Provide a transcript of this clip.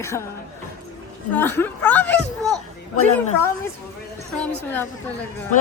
Promise po! Wala na. Promise. Promise, wala po talaga.